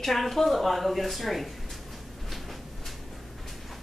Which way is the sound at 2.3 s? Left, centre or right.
Centre.